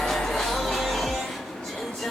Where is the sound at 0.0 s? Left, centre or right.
Centre.